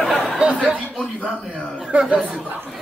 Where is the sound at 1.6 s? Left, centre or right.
Centre.